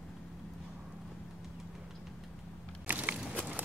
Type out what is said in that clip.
(no speech)